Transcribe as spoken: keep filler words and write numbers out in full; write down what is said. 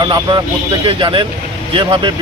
কারণ আপনারা প্রত্যেকেই জানেন যেভাবে।